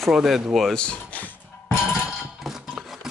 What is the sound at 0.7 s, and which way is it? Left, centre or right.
Speech, left.